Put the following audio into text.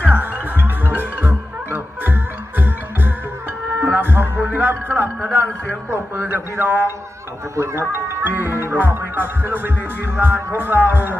กราบขอบคุณนะครับสำหรับทางด้านเสียงปรบมือจากพี่น้อง ขอบพระคุณครับ ที่มอบให้กับศิลปินในทีมงานของเรา